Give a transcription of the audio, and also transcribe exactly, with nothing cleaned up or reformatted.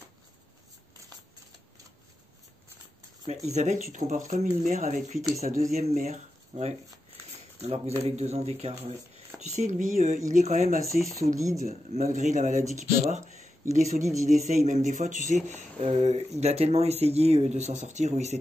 Mais Isabelle, tu te comportes comme une mère avec lui, t'es sa deuxième mère. Ouais. Alors que vous avez que deux ans d'écart, ouais. Tu sais, lui, euh, il est quand même assez solide, malgré la maladie qu'il peut avoir. Il est solide, il essaye, même des fois, tu sais, euh, il a tellement essayé euh, de s'en sortir, où il s'est